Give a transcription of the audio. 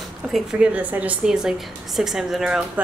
Okay, forgive this, I just sneezed like 6 times in a row.